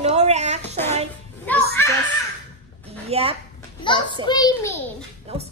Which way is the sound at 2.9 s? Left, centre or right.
Right.